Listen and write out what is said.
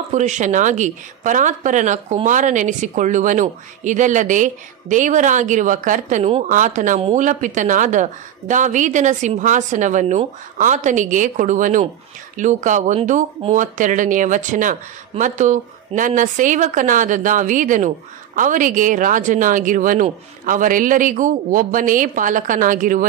ಮಹಾಪುರುಷನಾಗಿ ಪರಾತ್ಪರನ ಕುಮಾರನೆನಿಸಿಕೊಳ್ಳುವನು. ಇದಲ್ಲದೆ ದೇವರಾಗಿರುವ ಕರ್ತನು ಆತನ ಮೂಲಪಿತನಾದ ದಾವೀದನ ಸಿಂಹಾಸನವನ್ನು ಆತನಿಗೆ ಕೊಡುವನು. ಲೂಕ 1:32 ವಚನ. ಮತ್ತು ನನ್ನ ಸೇವಕನಾದ ದಾವೀದನು ಅವರಿಗೆ ರಾಜನಾಗಿರುವನು, ಅವರೆಲ್ಲರಿಗೂ ಒಬ್ಬನೇ ಪಾಲಕನಾಗಿರುವನು.